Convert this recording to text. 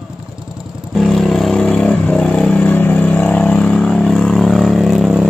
(no speech)